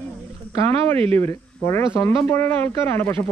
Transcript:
കാണാൻ വഴിയില്ല ഇവർ. പുഴയുടെ സ്വന്തം പുഴയുടെ ആൾക്കാരാണ്, പക്ഷെ.